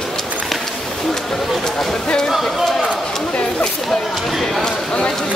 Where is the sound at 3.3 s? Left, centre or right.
Left.